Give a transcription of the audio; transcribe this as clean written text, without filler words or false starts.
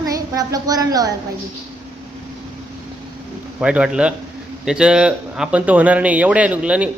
नाही, पण आपल्या पोरांना व्हायला पाहिजे. वाईट वाटलं त्याचं. आपण तर होणार नाही एवढ्या लोकांनी.